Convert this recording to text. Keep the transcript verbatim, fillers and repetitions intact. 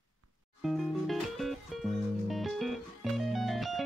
(no speech)